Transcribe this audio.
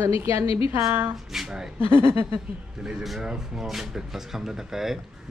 निकियाननि बिफा। बाय। दिनै जोङो फुङावनो ब्रेकफास्ट खालामनो थाखाय